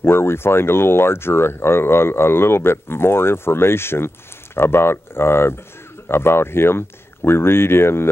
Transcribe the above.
where we find a little larger, a little bit more information about him. We read in